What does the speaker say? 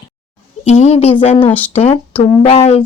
ಈ ಡಿಸೈನ್ ಅಷ್ಟೇ ತುಂಬ.